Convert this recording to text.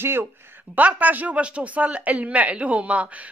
بارطاجيو باش توصل المعلومة.